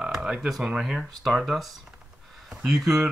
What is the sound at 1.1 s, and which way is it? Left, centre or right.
Speech, centre.